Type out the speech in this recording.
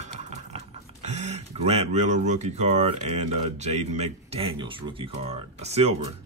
Grant Riller rookie card and Jaden McDaniels rookie card. A silver.